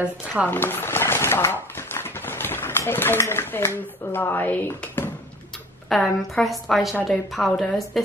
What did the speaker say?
There's tons, but it came with things like pressed eyeshadow powders.